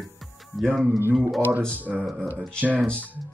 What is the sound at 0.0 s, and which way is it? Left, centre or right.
Music, centre.